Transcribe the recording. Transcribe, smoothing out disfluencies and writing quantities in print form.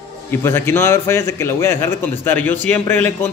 Y pues aquí no va a haber fallas de que le voy a dejar de contestar. Yo siempre le